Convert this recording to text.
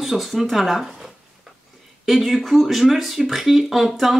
Sur ce fond de teint là. Et du coup, je me le suis pris en teint.